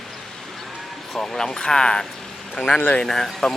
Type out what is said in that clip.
ของล้ำค่าทั้งนั้นเลยนะฮะ